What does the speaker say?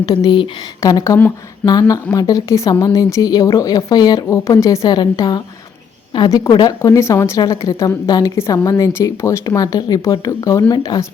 ఉంటుంది. కనకం, నాన్న మర్డర్కి సంబంధించి ఎవరో ఎఫ్ఐఆర్ ఓపెన్ చేశారంట. అది కూడా కొన్ని సంవత్సరాల క్రితం. దానికి సంబంధించి post mortem report government hospital.